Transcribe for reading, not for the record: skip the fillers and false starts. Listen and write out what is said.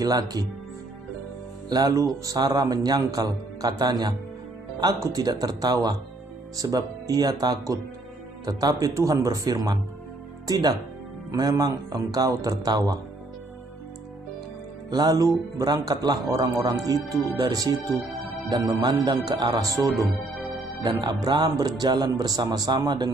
Laki-laki. Lalu Sarah menyangkal, katanya, "Aku tidak tertawa," sebab ia takut. Tetapi Tuhan berfirman, "Tidak, memang engkau tertawa." Lalu berangkatlah orang-orang itu dari situ dan memandang ke arah Sodom. Dan Abraham berjalan bersama-sama dengan